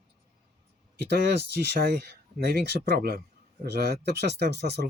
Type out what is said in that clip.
I to jest dzisiaj największy problem, że te przestępstwa są.